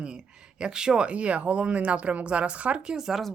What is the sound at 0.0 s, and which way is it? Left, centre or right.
Speech, centre.